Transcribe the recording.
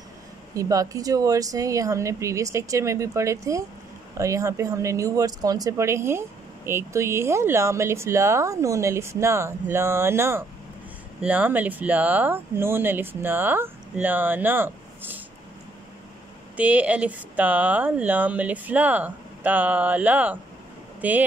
ये बाकी जो वर्ड्स हैं ये हमने प्रीवियस लेक्चर में भी पढ़े थे और यहाँ पे हमने न्यू वर्ड्स कौन से पढ़े हैं। एक तो ये है लाम अलिफ ला नून अलिफ ना लाना, लाम अलिफ ला नून अलिफ ना लाना। ते अलिफ ता लाम अलिफ ला ताला, ते।